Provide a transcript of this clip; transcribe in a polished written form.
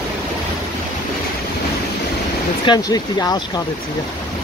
Jetzt kannst du richtig Arschkarte ziehen.